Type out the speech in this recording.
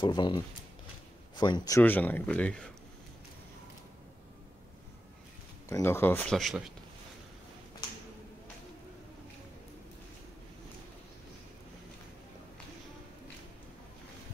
For intrusion, I believe. I don't have a flashlight.